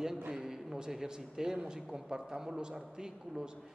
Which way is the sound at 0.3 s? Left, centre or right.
Centre.